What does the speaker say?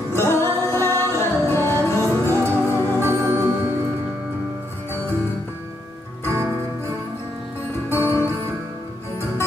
La, la, la, la, la.